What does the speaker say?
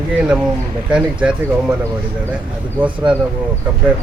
ನಮ್ಮ ಮೆಕ್ಯಾನಿಕ್ ಜಾತಿಗೆ ಅವಮಾನ ಮಾಡಿದ್ದಾಳೆ. ಅದಕ್ಕೋಸ್ಕರ ನಾವು ಕಂಪ್ಲೇಂಟ್.